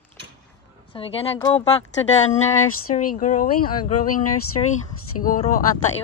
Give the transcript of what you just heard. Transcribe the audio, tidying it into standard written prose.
So we're gonna go back to the nursery growing or growing nursery. Siguro ata.